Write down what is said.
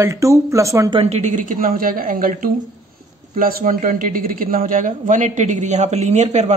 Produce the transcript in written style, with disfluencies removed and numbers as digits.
Angle 2 plus 120 degree कितना हो जाएगा, angle 2 plus 120 degree कितना हो जाएगा, 180 डिग्री। यहाँ पे लीनियर पेयर।